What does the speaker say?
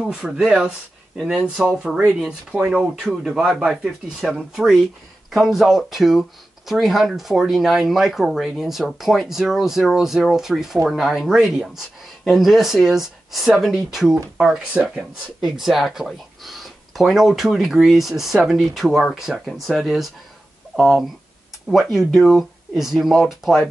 For this, and then solve for radians, 0.02 divided by 57.3 comes out to 349 microradians, or 0.000349 radians. And this is 72 arc seconds, exactly. 0.02 degrees is 72 arc seconds. That is, what you do is you multiply